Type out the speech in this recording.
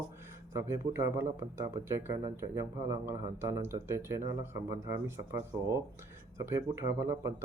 Sabbe buddhā balappattā, paccekānañca yaṃ balaṃ, arahantānañca tejena, rakkhaṃ bandhāmi sabbaso. Sabbe buddhā balappattā,